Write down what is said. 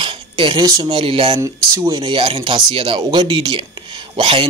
Ee reer Somaliland si weyn ayaa arrintaas iyada uga dhiidhiyeen. Waxayna.